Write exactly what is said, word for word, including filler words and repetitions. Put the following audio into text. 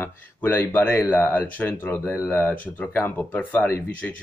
quella di Barella al centro del centrocampo per fare il vice.